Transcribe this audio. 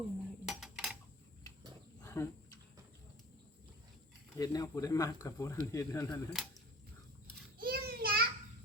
เฮ็ดแนวผู้ได้มากกับผู้นั้นเฮ็ดแนวนั้นนะ อิ่มแล้ว.